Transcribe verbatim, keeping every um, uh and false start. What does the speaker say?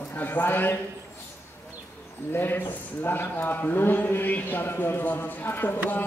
Kasai, Lenz, Landgraf, Lohengrin, Stand vierundzwanzig achtundzwanzig.